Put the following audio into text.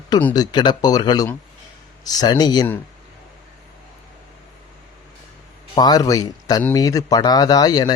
கட்டுண்டு கிடப்பவர்களும் சனியின் பார்வை தன்மீது படாதா என.